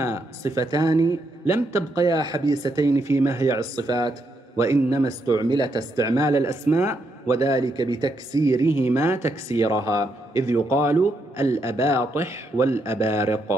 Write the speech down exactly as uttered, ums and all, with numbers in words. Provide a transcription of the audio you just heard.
صفتان لم تبقيا حبيستين في مهيع الصفات، وإنما استعملتا استعمال الأسماء، وذلك بتكسيرهما تكسيرها، إذ يقال الأباطح والأبارق.